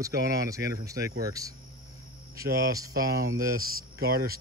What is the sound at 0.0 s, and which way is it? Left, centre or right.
Speech, centre.